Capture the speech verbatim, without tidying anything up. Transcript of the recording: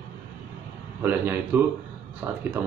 Olehnya itu, saat kita